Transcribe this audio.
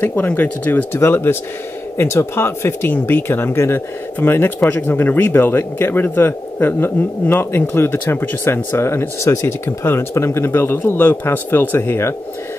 I think what I'm going to do is develop this into a Part 15 beacon. I'm going to, for my next project, I'm going to rebuild it, get rid of the, not include the temperature sensor and its associated components, but I'm going to build a little low-pass filter here.